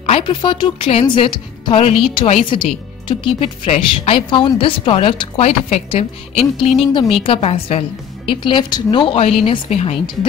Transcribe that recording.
I prefer to cleanse it thoroughly twice a day to keep it fresh. I found this product quite effective in cleaning the makeup as well. It left no oiliness behind.